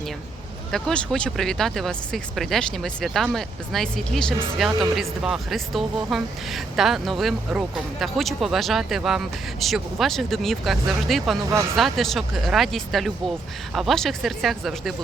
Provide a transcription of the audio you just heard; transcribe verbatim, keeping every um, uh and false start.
Також хочу привітати вас всіх з прийдешніми святами, з найсвітлішим святом Різдва Христового та Новим роком. Та хочу побажати вам, щоб у ваших домівках завжди панував затишок, радість та любов, а в ваших серцях завжди